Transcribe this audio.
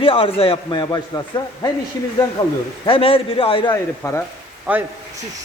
Arıza yapmaya başlasa hem işimizden kalıyoruz hem her biri ayrı ayrı para. Şu.